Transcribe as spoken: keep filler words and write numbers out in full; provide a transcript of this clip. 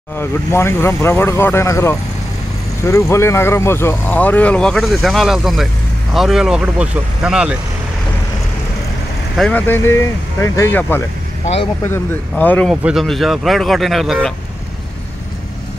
Good morning from Pragada Kotaiah Nagaram. Cherukupalli నగరం bus ఆరు వేల ఒకటిది తెనాలి వెళ్తుంది. ఆరు వేల ఒకటి బస్సు తెనాలి. టైం ఎంత అయింది? టైం టైం చెప్పాలి. ఆరు ముప్పై తొమ్మిది. ఆరు ముప్పై తొమ్మిది ప్రగడకోట నగర్ దగ్గర.